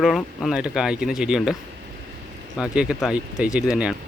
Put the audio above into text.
നന്നായിട്ട് കായ്ക്കുന്ന ചെടിയുണ്ട്. ബാക്കിയൊക്കെ തൈ ചെടി തന്നെയാണ്.